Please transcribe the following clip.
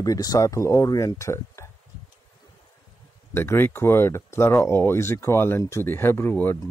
Be disciple-oriented. The Greek word pleroo is equivalent to the Hebrew word